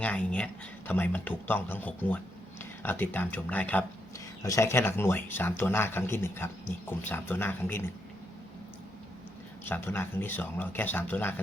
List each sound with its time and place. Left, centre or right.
0.0 s speech: centre
9.6 s speech: centre